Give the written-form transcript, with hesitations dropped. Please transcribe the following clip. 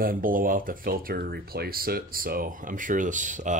Then blow out the filter, replace it. So I'm sure this